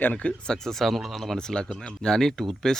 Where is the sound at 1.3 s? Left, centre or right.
Centre.